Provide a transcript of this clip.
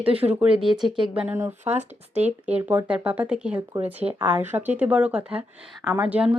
তো শুরু করে দিয়েছে কেক বানানোর ফার্স্ট স্টেপ। এরপর তার পাপা তাকে হেল্প করেছে। আর সবচেয়ে বড় কথা, আমার জন্ম।